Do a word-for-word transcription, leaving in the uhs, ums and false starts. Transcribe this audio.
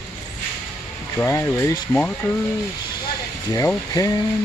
Dry erase markers, gel pen.